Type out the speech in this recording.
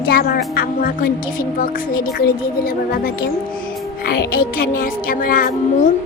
যে আমার আম্মু এখন tiffin box ready করে দিয়ে দিল আমার বাবাকে। আর এইখানে আজকে আমার আম্মু।